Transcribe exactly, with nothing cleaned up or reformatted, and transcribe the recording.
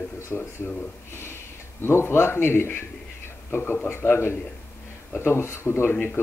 Это село. Но флаг не вешали еще, только поставили. Потом с художником.